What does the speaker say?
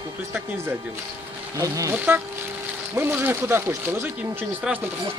Ну, то есть так нельзя делать. А вот так мы можем их куда хочешь положить, им ничего не страшно, потому что